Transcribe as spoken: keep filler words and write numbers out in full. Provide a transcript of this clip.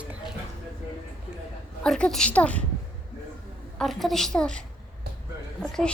Arkadaşlar. Arkadaşlar. Arkadaşlar.